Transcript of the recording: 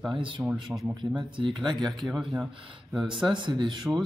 Le changement climatique, la guerre qui revient. Ça, c'est des choses.